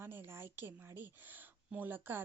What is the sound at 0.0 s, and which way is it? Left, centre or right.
A woman's voice, right.